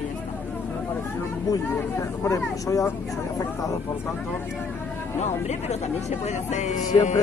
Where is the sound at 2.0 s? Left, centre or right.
Left.